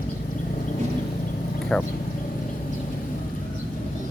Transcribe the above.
ครับ